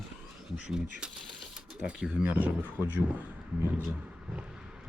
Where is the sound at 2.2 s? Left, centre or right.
Right.